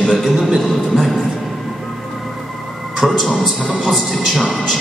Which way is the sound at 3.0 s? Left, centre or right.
Centre.